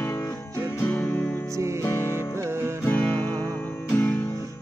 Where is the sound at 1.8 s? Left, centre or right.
Left.